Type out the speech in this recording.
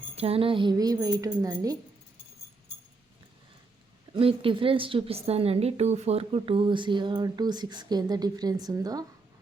చాలా heavy weight ఉందండి. మీకు డిఫరెన్స్ చూపిస్తానండి. 24కు 26కి ఎంత డిఫరెన్స్ ఉందో.